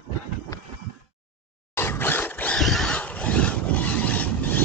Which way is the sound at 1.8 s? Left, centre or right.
Left.